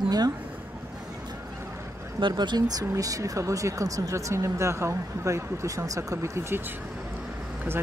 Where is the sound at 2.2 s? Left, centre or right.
Right.